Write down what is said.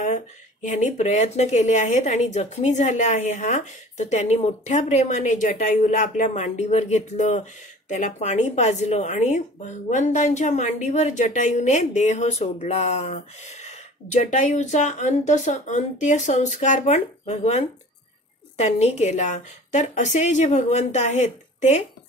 ह्यांनी प्रयत्न केले आहेत आणि जखमी झाला आहे हा, तर त्यांनी मोठ्या प्रेमाने जटायूला आपल्या मांडीवर घेतलं, त्याला पाणी पाजलं आणि भगवंतांच्या मांडीवर जटायूने देह सोडला. जटायूचा अंत्यसंस्कार पण भगवान त्यांनी केला. तर असे जे भगवंत आहेत ते.